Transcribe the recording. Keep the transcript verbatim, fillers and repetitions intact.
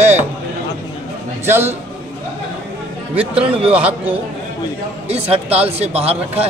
जल वितरण विभाग को इस हड़ताल से बाहर रखा।